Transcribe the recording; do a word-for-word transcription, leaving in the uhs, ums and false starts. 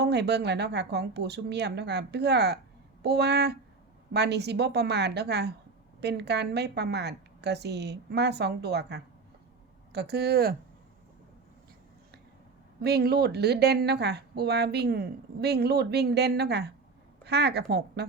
งให้เบิ่งแล้วเนาะค่ะ ของปู่ซุ่มเยี่ยมเนาะค่ะเพื่อปู่ว่า บานี้สิบ่ประมาทเนาะค่ะ เป็นการไม่ประมาทก็สิมาสองตัวค่ะ ก็คือ วิ่งลูดหรือเด่นเนาะค่ะปูว่าวิ่งวิ่งลูดวิ่งเด่นเนาะค่ะ ห้ากับหกเนาะ